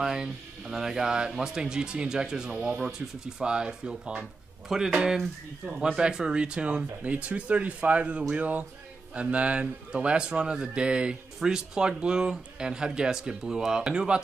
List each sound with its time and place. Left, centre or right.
0.0 s speech: centre